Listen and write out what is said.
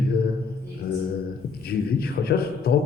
Dziwić, chociaż to